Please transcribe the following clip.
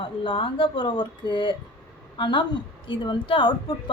லாங்காக போகிற ஒர்க்கு. ஆனால் இது வந்துட்டு அவுட்புட்.